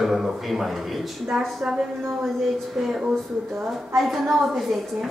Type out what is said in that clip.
Îl înlocuim aici. Da, și să avem 90 pe 100, adică 9 pe 10.